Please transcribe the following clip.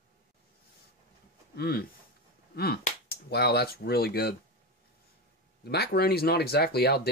Wow, that's really good. The macaroni's not exactly al